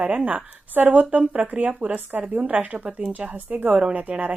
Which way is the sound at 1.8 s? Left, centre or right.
Right.